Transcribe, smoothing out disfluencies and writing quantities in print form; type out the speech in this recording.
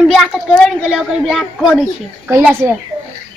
बियाह तऽ केबे नहि केलै, ओकर बियाह कऽ दै छै। कैला से?